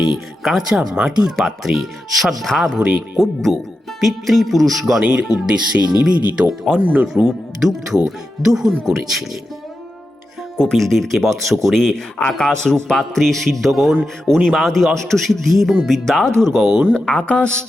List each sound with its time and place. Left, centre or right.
0.0 s speech: centre
2.7 s speech: centre
3.2 s speech: centre
7.1 s speech: centre
10.6 s speech: centre
16.9 s speech: centre